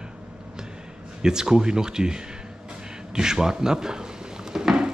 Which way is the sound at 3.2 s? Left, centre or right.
Centre.